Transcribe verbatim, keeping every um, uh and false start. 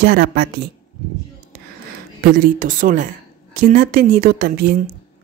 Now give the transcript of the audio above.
Yarapati. Pedrito Sola, quien ha tenido también.